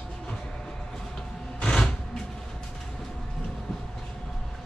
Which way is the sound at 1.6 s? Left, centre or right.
Left.